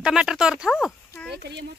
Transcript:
टमाटर तोड़त हो? हाँ।